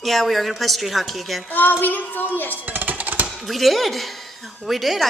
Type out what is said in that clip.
Yeah, we are going to play street hockey again. Oh, we didn't film yesterday. We did. We did.